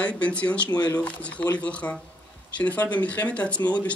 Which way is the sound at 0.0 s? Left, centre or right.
Centre.